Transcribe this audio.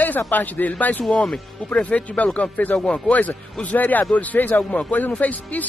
Fez a parte dele, mas o homem, o prefeito de Belo Campo fez alguma coisa? Os vereadores fez alguma coisa? Não fez.